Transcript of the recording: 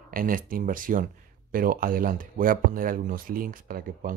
en esta inversión. Pero adelante, voy a poner algunos links para que puedan.